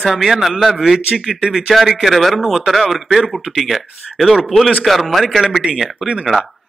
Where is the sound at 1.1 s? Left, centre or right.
Right.